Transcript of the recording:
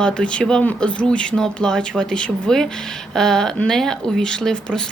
Чи вам зручно оплачувати, щоб ви не увійшли в просрочку.